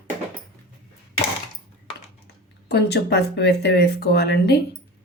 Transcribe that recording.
కొంచెం పసుపు వేస్తే వేసుకోవాలండి.